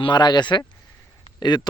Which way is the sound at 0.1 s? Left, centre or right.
Left.